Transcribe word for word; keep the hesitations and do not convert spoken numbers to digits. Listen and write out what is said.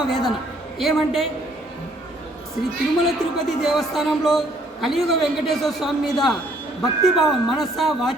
వేదన ఏమంటే, శ్రీ తిరుమల తిరుపతి దేవస్థానంలో కలియుగ వెంకటేశ్వర స్వామి మీద భక్తిభావం మనస వాచ.